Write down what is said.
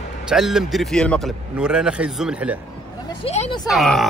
تعلم ديري فيا المقلب، نورانا خيزو من حلاه. ماشي أنا صاحبي.